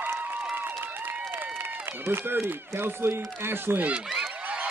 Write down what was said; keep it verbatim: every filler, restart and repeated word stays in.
Number thirty, Kelsey Ashley.